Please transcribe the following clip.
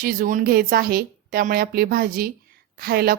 शिजवून घ्यायचं आहे, त्यामुळे आपली भाजी खायला.